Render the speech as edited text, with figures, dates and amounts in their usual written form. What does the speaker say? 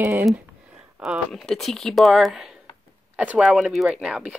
In the tiki bar. That's where I want to be right now because.